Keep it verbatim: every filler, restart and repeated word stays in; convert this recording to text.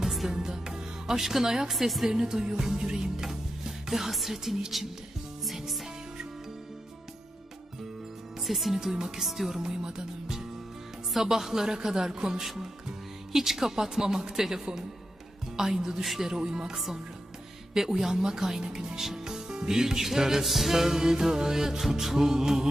Yalnızlığında aşkın ayak seslerini duyuyorum yüreğimde ve hasretini içimde. Seni seviyorum. Sesini duymak istiyorum uyumadan önce. Sabahlara kadar konuşmak, hiç kapatmamak telefonu. Aynı düşlere uyumak sonra ve uyanmak aynı güneşe. Bir kere sevdaya tutul.